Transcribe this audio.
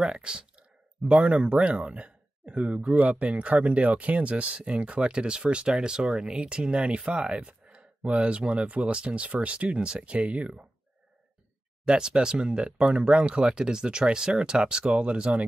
Rex. Barnum Brown, who grew up in Carbondale, Kansas, and collected his first dinosaur in 1895, was one of Williston's first students at KU. That specimen that Barnum Brown collected is the Triceratops skull that is on